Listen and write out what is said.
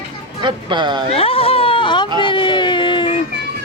Hoppa. Aa, aferin.